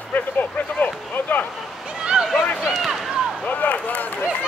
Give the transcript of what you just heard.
Press the ball, press the ball. Well done. Go, Richard. Well done.